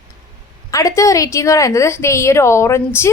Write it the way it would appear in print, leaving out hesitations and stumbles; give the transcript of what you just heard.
അടുത്ത വെറൈറ്റി എന്ന് പറയുന്നത് ഈ ഒരു ഓറഞ്ച്.